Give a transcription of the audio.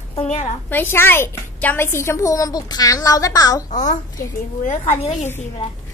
ตรงเนี้ยเหรอ ไม่ใช่จำไอ้สีชมพูมันบุกฐานเราได้เปล่า อ๋อเขียนสีชมพูแล้วคราวนี้ก็อยู่สีอะไร